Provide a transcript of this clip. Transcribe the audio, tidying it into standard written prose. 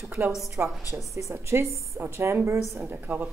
To closed structures. These are chists or chambers, and they're covered